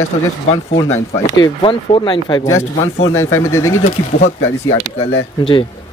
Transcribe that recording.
Just 1495। Okay, 1495 just 1495 में दे देंगे, जो कि बहुत प्यारी सी आर्टिकल है जी।